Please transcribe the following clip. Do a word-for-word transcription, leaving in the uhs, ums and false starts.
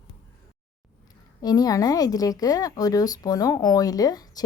ഇനിയാണ് ഇതിലേക്ക് ഒരു സ്പൂണ് ഓയിൽ.